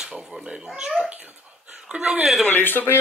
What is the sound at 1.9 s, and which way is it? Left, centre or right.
Speech, right.